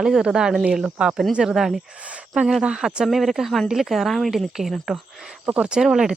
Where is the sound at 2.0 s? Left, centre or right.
Right.